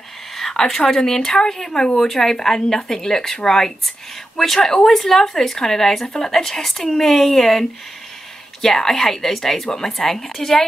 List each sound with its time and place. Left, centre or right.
0.4 s speech: centre
4.6 s a woman's voice: left
4.8 s speech: centre